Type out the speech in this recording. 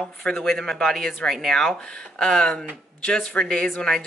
for the way that my body is right now. Just for days when I